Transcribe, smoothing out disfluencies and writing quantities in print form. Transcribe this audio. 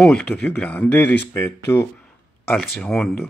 Molto più grande rispetto al secondo.